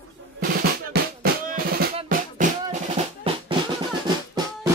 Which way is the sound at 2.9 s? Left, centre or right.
Right.